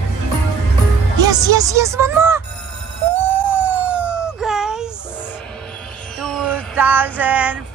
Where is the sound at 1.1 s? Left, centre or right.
Centre.